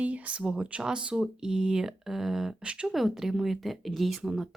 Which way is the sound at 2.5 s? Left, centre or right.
Right.